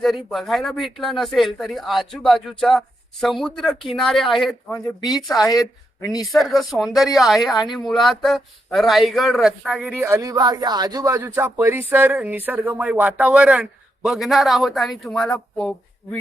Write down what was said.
जरी बघायला भेटलं नसेल तरी आजूबाजूचा समुद्र किनारे आहेत, म्हणजे बीच आहेत, निसर्ग सौंदर्य आहे आणि मुळात रायगड, रत्नागिरी, अलिबाग या आजूबाजूचा परिसर, निसर्गमय वातावरण बघणार आहोत आणि तुम्हाला.